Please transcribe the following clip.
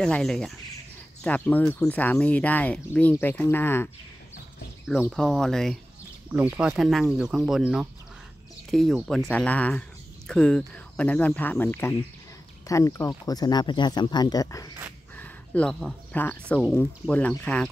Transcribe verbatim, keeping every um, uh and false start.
อะไรเลยอะ จับมือคุณสามีได้วิ่งไปข้างหน้า หลวงพ่อเลย หลวงพ่อท่านนั่งอยู่ข้างบนเนาะ ที่อยู่บนศาลา คือวันนั้นวันพระเหมือนกัน ท่านก็โฆษณาประชาสัมพันธ์จะ หล่อพระสูงบนหลังคา